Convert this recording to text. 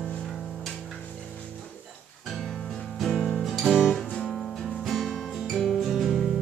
Yeah, I'll do that.